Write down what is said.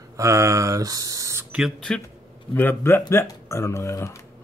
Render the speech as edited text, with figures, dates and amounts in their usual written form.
Skip, blah, blah, blah. I don't know.